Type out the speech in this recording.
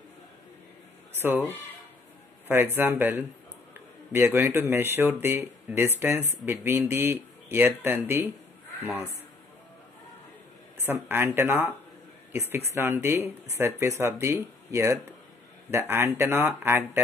So, for example, we are going to measure the distance between the earth and the Mars. Some antenna is fixed on the surface of the earth. The antenna acts